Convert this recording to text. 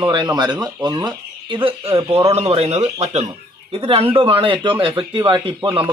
പറയുന്ന മരുന്ന് ഒന്ന്, ഇത് പോറോൺ എന്ന് പറയുന്നത് മറ്റൊന്ന്. ഇത് രണ്ടുമാണ് ഏറ്റവും എഫക്റ്റീവായിട്ട് ഇപ്പോൾ നമുക്ക്.